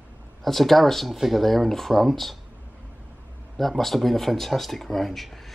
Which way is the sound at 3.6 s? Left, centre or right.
Centre.